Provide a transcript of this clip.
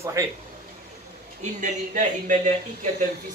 صحيح. إن لله ملائكة في.